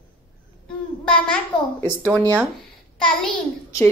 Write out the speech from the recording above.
Bamako. Estonia. Tallinn.